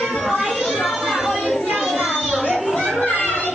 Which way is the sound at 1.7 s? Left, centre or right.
Centre.